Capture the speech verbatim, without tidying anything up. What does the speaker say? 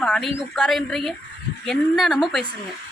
நீங்கள் உட்காரன்றீங்க, என்னென்னமோ பேசுங்க.